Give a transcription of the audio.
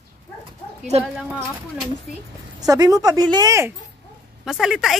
Kilala nga ako, Nancy. Sabi mo pabili. Masalita.